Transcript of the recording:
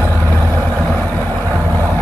(no speech)